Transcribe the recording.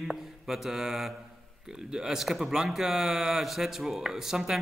But as Capablanca said, sometimes.